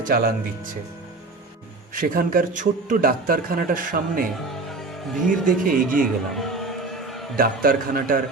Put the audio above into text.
চালান দিচ্ছে। সেখানকার ছোট্ট ডাক্তারখানাটার সামনে ভিড় দেখে এগিয়ে গেলাম। ডাক্তারখানাটার।